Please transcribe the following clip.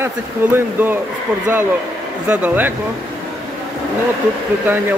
15 хвилин до спортзалу задалеко. Ну, тут питання.